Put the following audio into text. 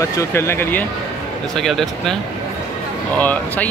बच्चों को खेलने के लिए, जैसा कि आप देख सकते हैं। और सही।